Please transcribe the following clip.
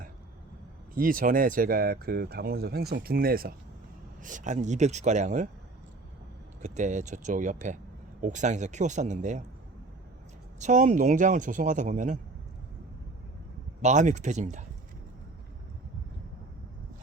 이전에 제가 그 강원도 횡성 둔내에서 한 200주가량을 그때 저쪽 옆에 옥상에서 키웠었는데요. 처음 농장을 조성하다 보면은 마음이 급해집니다.